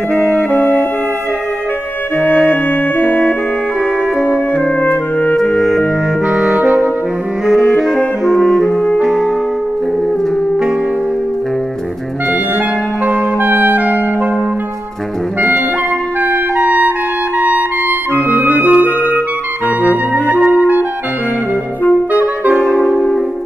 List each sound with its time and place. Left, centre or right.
0.3 s brass instrument: left
2.2 s brass instrument: left
4.8 s music: left
6.2 s clarinet: centre
7.7 s clarinet: centre
13.0 s music: right
16.6 s music: right
18.1 s clarinet: right
18.6 s music: right
18.9 s clarinet: left
22.5 s music: centre
22.8 s music: centre